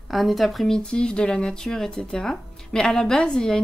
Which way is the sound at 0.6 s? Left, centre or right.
Left.